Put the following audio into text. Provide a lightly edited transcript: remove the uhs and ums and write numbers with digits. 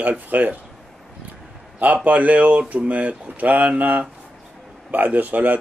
Alf khair. Hapa leo tumekutana baada ya.